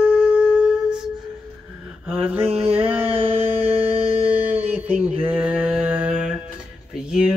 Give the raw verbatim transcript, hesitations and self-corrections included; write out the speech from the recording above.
Hardly anything there for you.